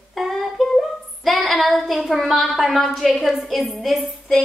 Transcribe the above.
Fabulous. Then another thing from Marc by Marc Jacobs is this thing.